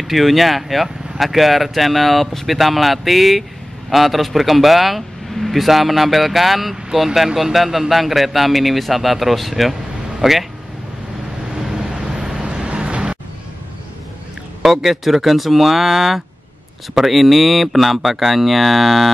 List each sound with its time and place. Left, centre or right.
0.0 s speech: centre
12.2 s vehicle: right
12.5 s vehicle: right
14.7 s speech: centre